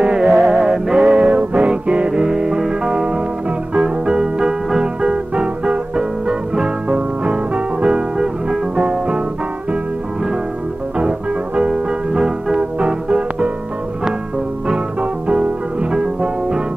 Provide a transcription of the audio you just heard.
É meu bem querer.